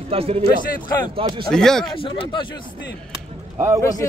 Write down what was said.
باش يتقام. ياك. 14 و60. ها هو.